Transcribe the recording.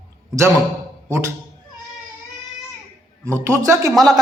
जा मग, उठ. मग तूच जा की मला.